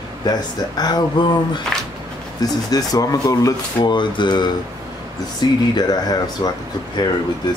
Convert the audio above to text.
That's the album. This is this. So I'm gonna go look for the CD that I have so I can compare it with this.